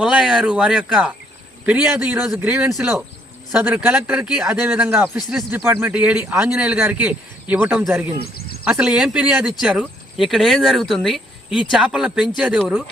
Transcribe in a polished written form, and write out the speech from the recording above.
పుల్లయ్య గారు వారి యొక్క ఫిర్యాదు ఈరోజు గ్రీవెన్స్లో సదరు కలెక్టర్కి అదేవిధంగా ఫిషరీస్ డిపార్ట్మెంట్ ఏడి ఆంజనేయులు గారికి ఇవ్వటం జరిగింది. అసలు ఏం ఫిర్యాదు ఇచ్చారు, ఇక్కడ ఏం జరుగుతుంది, ఈ చేపలను పెంచేది ఎవరు?